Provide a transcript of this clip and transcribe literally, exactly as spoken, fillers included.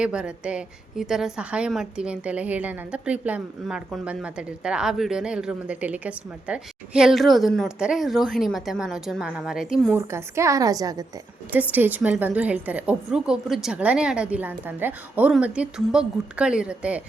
ಬರುತ್ತೆ, ಈ ಥರ ಸಹಾಯ ಮಾಡ್ತೀವಿ ಅಂತೆಲ್ಲ ಹೇಳೋಣ ಅಂತ ಪ್ರೀ ಪ್ಲ್ಯಾನ್ ಮಾಡ್ಕೊಂಡು ಬಂದು ಮಾತಾಡಿರ್ತಾರೆ. ಆ ವಿಡಿಯೋನ ಎಲ್ಲರ ಮುಂದೆ ಟೆಲಿಕಾಸ್ಟ್ ಮಾಡ್ತಾರೆ. ಎಲ್ಲರೂ ಅದನ್ನು ನೋಡ್ತಾರೆ. ರೋಹಿಣಿ ಮತ್ತು ಮನೋಜನ್ ಮಾನ ಮರ್ಯಾದೆ ಮೂರು ಕಾಸಿಗೆ ಹರಾಜಾಗುತ್ತೆ. ಮತ್ತು ಸ್ಟೇಜ್ ಮೇಲೆ ಬಂದು ಹೇಳ್ತಾರೆ, ಒಬ್ರಿಗೊಬ್ರು ಜಗಳನೇ ಆಡೋದಿಲ್ಲ ಅಂತಂದರೆ ಅವ್ರ ಮಧ್ಯೆ ತುಂಬ ಗುಟ್ಗಳಿರುತ್ತೆ.